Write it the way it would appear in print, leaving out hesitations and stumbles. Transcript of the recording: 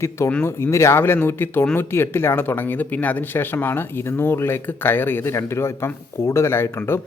ഇന്ന് രാവിലെ 198-ലാണ് തുടങ്ങിയത്. പിന്നെ അതിനുശേഷമാണ് 200-ലേക്ക് കയറിയത്. 2 രൂപ ഇപ്പം കൂടുതലായിട്ടുണ്ട്.